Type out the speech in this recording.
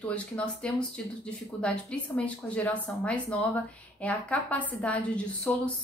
Hoje que nós temos tido dificuldade, principalmente com a geração mais nova, é a capacidade de solução.